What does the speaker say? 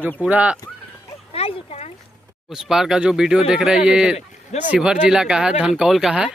जो पूरा उस पार का जो वीडियो देख रहे हैं ये शिवहर जिला का है, धनकौल का है।